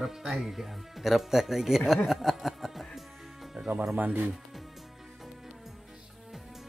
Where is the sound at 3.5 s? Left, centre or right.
Right.